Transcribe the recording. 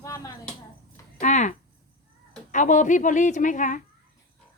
ว่ามาเลยค่ะ เอาเบอร์พี่พอลลี่ใช่ไหมคะ